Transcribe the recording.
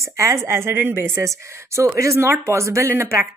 as acid and bases. So it is not possible in a practice.